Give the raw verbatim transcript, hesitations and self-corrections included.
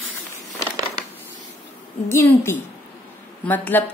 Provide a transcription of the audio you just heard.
गिनती मतलब।